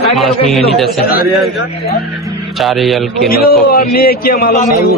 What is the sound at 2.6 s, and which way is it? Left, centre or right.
Speech, centre.